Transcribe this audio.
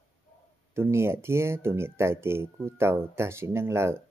Tus niam thiab tus niam tais ces kuj tau tag sim neej lawm.